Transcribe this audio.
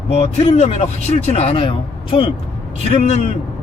뭐 트림 여면은 확실치는 않아요. 총 기름 넣은